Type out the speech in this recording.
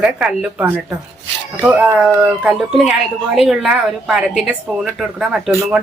കല്ലുപ്പാണ് കേട്ടോ. അപ്പോൾ കല്ലുപ്പിൽ ഞാൻ ഇതുപോലെയുള്ള ഒരു പരത്തിന്റെ സ്പൂൺ ഇട്ട് കൊടുക്കണം, മറ്റൊന്നും കൊണ്ട്.